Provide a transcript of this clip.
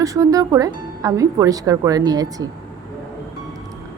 সুন্দর করে আমি পরিষ্কার করে নিয়েছি।